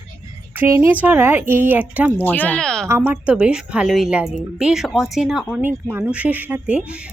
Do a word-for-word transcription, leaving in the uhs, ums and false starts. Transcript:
ট্রেনে চড়ার এই একটা মজা, আমার তো বেশ ভালোই লাগে। বেশ অচেনা অনেক মানুষের সাথে।